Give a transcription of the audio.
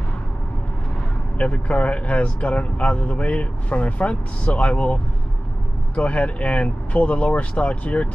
Every car has gotten out of the way from in front, so I will go ahead and pull the lower stalk here.